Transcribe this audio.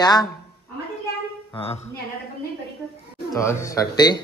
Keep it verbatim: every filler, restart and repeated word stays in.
હા, તો સટ્ટી.